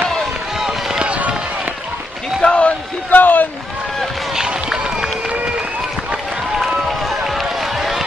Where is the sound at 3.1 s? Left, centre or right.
Left.